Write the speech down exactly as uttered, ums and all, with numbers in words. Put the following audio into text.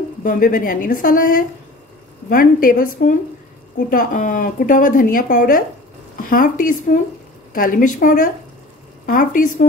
बॉम्बे बिरयानी मसाला है, one table spoon कुटा कुटा हुआ धनिया powder, half teaspoon काली मिर्च powder, half teaspoon.